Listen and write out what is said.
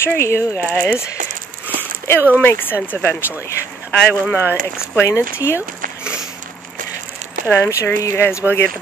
Sure you guys, it will make sense eventually. I will not explain it to you, but I'm sure you guys will get the